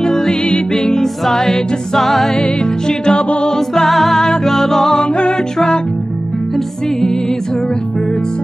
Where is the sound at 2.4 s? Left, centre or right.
Left.